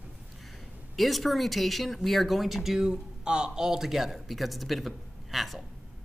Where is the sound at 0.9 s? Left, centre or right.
Centre.